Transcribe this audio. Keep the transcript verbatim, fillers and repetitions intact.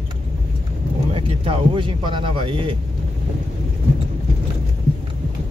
Como é que tá hoje em Paranavaí?